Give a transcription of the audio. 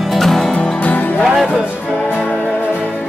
Jij beschermt.